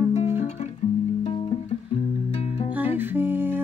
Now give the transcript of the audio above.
I feel.